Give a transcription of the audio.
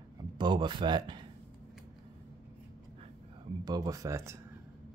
Boba Fett. Boba Fett.